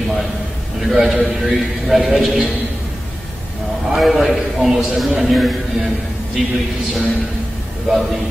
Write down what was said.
My undergraduate degree. Congratulations. I, like almost everyone here, am deeply concerned about the